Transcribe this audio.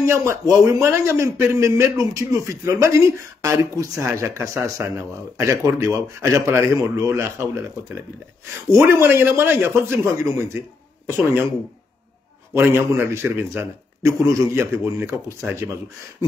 Wawe mwananya memperme medo mtidio fitina. Madini, ari kutsaha aja kasasa na wawe. Aja korde wawe. Aja pala rehemo lo la hawla la quwwata illa billah. Uone mwananya na mwananya, fatuse mtru angino mwendze. Basi wananyangu. Wananyangu na lishere benzana. Dikuno jongi ya pepvoni neka kutsaha djema zo.